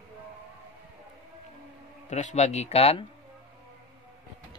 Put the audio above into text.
Terus bagikan.